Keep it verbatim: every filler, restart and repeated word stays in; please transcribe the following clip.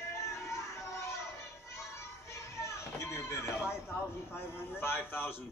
Give me your bid, Ellen. Five thousand five hundred. Five thousand.